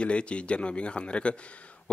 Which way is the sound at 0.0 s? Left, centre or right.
Left.